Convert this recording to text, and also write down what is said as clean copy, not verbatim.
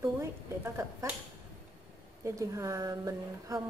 Túi để có thật vách. Trên trường hợp mình không.